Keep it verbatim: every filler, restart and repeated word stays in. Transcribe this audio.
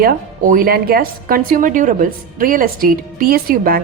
Oil and gas, consumer durables, real estate, P S U bank.